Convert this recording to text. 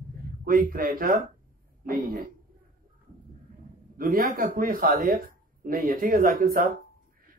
कोई क्रिएटर नहीं है, दुनिया का कोई खालिक नहीं है। ठीक है जाकिर साहब।